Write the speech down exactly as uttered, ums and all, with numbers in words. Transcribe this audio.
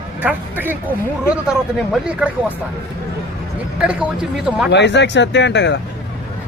కరెక్ట్గా ఇంకో మూడు రోజుల తర్వాత నేను మళ్ళీ ఇక్కడికి వస్తాను. ఇక్కడికి వచ్చి మీతో మాట్లాడతాను. వైజాగ్ సత్య అంట కదా.